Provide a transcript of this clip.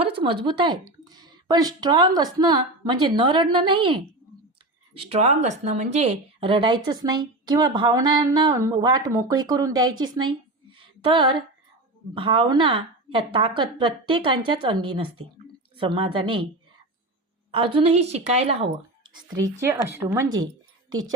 खरंच मजबूत आहेत. पण स्ट्रॉंग असणं म्हणजे न रडणं नाही आहे. स्ट्रॉंग असणं म्हणजे रडायचंच नाही किंवा भावनांना वाट मोकळी करून द्यायचीच नाही. तर भावना ह्या ताकद प्रत्येकांच्याच अंगी नसते. समाजाने अजूनही शिकायला हवं. स्त्रीचे अश्रू म्हणजे तिच्या.